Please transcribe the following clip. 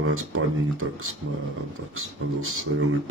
Spaní, tak jsme zase jeli.